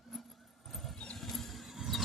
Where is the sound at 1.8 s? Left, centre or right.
Centre.